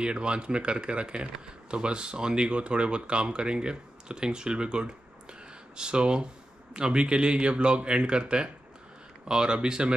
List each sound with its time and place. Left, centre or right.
0.0 s speech: right